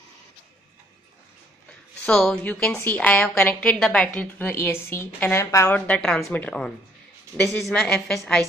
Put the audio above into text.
So you can see I have connected the battery to the ESC and I have powered the transmitter on. This is my FSIC